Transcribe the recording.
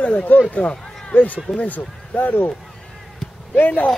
La corta. Enzo, con Enzo. Claro. Buena.